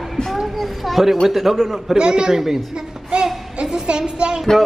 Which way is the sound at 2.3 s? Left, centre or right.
Centre.